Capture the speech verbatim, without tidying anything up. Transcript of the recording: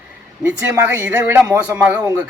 நிச்சயமாக இதை விட மோசமாக உங்கள்.